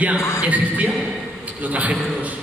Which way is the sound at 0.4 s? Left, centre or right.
Right.